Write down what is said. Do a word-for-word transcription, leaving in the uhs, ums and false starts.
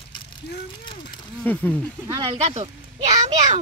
Ah, la del gato. Miau, miau.